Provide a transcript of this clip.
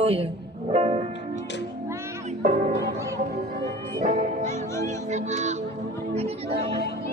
Yeah.